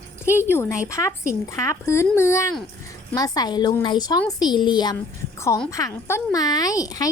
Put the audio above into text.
ที่อยู่ในภาพสินค้าพื้นเมือง มาใส่ลงในช่องสี่เหลี่ยมของผังต้นไม้ให้